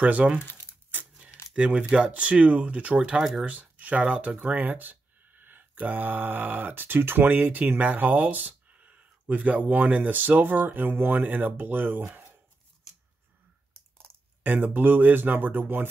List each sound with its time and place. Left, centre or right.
0.0 s speech: right
0.4 s crumpling: left
1.5 s speech: centre; by 12.4 s right
14.4 s speech: right